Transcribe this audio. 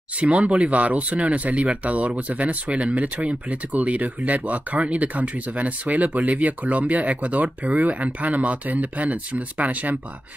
Simón Bolívar, also known as El Libertador, was a Venezuelan military and political leader who led what are currently the countries of Venezuela, Bolivia, Colombia, Ecuador, Peru, and Panama to independence from the Spanish Empire.